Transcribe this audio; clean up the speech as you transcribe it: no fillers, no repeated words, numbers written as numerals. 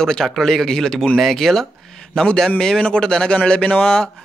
එතකොට චක්‍රලේඛ ගිහිල්ලා තිබුණ නෑ කියලා. නමුත් දැන් මේ වෙනකොට දැනගන්න ලැබෙනවා.